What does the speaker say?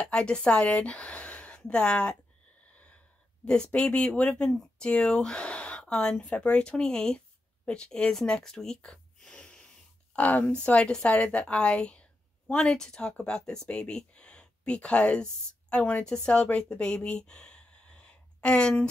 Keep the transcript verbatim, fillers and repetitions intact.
I decided that this baby would have been due on February twenty-eighth, which is next week. Um, so I decided that I wanted to talk about this baby because I wanted to celebrate the baby. And